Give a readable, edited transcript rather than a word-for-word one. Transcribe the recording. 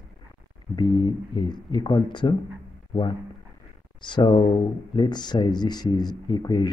b is equal to 1. So let's say this is equation.